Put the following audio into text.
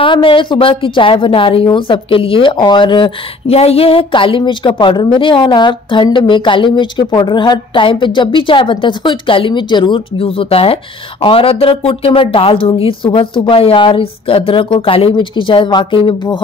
मैं सुबह की चाय बना रही हूँ सबके लिए। और यह ये है काली मिर्च का पाउडर। मेरे यहाँ ना ठंड में काली मिर्च के पाउडर हर टाइम पे जब भी चाय बनता है तो काली मिर्च जरूर यूज होता है। और अदरक कूट के मैं डाल दूंगी सुबह सुबह। यार इस अदरक और काली मिर्च की चाय वाकई में बहुत।